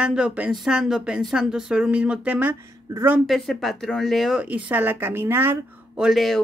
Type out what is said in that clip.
Pensando, pensando sobre un mismo tema, rompe ese patrón, Leo, y sal a caminar o lee.